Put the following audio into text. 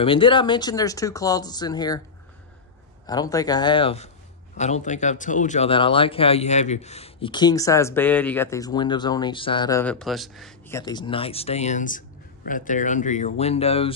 I mean, did I mention there's two closets in here? I don't think I have. I don't think I've told y'all that. I like how you have your king size bed. You got these windows on each side of it. Plus you got these nightstands right there under your windows.